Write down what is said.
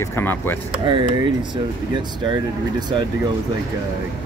You've come up with. Alrighty, so to get started, we decided to go with like a